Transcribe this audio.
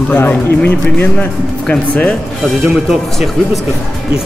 Да, и мы непременно в конце подведем итог всех выпусков и